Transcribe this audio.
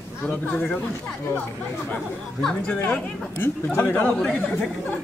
पूरा पिक्चर देखा तुम? बिगनिंग से देखा? पिक्चर देखा ना पूरा?